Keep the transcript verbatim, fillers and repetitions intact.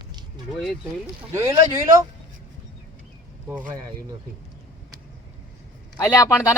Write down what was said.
હું એ જોઈ લો. જોઈ લો, જોઈ લો. કોઈ આવ્યું નથી. અલ્યા પણ તને.